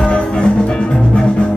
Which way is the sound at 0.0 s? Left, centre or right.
Left.